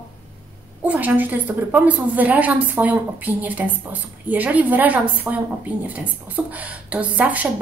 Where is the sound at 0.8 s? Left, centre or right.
Right.